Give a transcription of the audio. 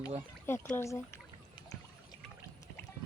একলা যায়।